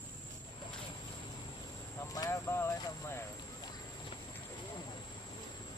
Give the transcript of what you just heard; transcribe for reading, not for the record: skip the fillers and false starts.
ថាម៉ែដល់ហើយថាម៉ែ។